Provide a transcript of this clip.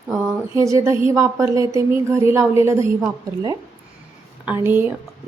हे जे दही वापरलं आहे ते मी घरी लावलेलं दही वापरलं आहे आणि.